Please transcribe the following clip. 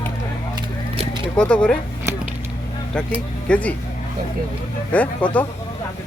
কত করে টাকি কেজি? হ্যাঁ, কত?